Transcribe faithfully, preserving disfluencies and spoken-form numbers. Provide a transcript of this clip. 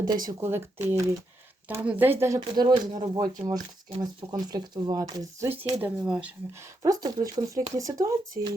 Десь у колективі, там десь навіть по дорозі на роботі можете з кимось поконфліктувати, з сусідами вашими. Просто будуть конфліктні ситуації.